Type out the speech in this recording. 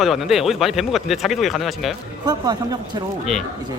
가져왔는데 어디서 많이 뵌 분 같은데 자기소개 가능하신가요? 쿠아쿠아 협력업체로 예. 이제.